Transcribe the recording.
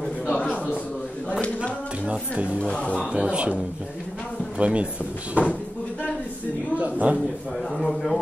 Да, ви ж просто 13.09, это вообще, блин, 2 месяца почти. Відповідальність серйозна. А?